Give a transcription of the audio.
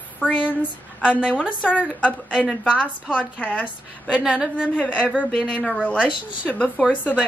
Friends. They want to start an advice podcast, but none of them have ever been in a relationship before, so they